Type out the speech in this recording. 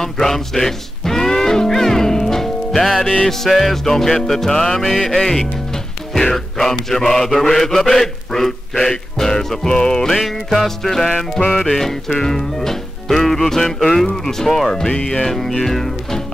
Drumsticks. Daddy says don't get the tummy ache. Here comes your mother with a big fruit cake. There's a floating custard and pudding too. Oodles and oodles for me and you.